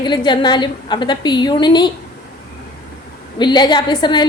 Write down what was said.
ചെന്നാലും അവിടുത്തെ പിയൂണിന് വില്ലേജ് ഓഫീസറിനെ.